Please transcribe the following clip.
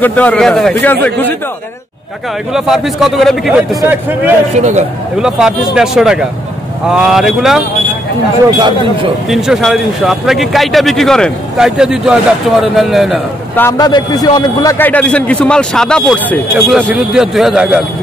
করতে পারবে না। ঠিক আছে, খুশি তো? কাকা, এগুলো পার পিস কত করে বিক্রি করতেছে? 150 টাকা। এগুলো পার পিস 150 টাকা। আর এগুলা 300, 350। 300, 350। আপনারা কি কাইটা বিক্রি করেন? কাইটা দিতে হয়, কাস্টমারের নেয় না। তা আমরা দেখতেছি অনেকগুলা কাইটা দিচ্ছেন, কিছু মাল সাদা পড়ছে। এগুলা ফেরত দিয়ে তুই জায়গা।